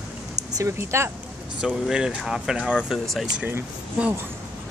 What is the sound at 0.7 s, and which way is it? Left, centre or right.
Speech, right.